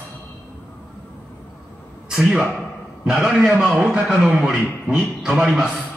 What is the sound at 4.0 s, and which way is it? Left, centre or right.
A man's voice, centre.